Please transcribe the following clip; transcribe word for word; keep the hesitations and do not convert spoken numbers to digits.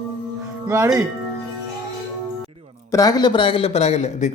വാടി. പ്രാഗല്ലേ പ്രാഗല്ലേ പ്രാഗല്ലേ. ഇത്.